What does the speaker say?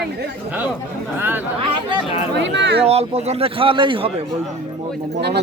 এ অল্প জনে খাওয়ালেই হবে। ওই মৌলানা।